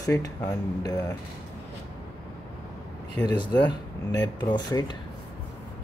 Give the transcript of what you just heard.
And here is the net profit.